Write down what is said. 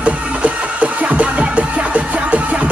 Count on that, count, count, count.